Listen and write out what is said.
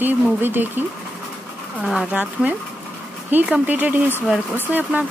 Movie देखी रात में। He completed his work, उसने अपना।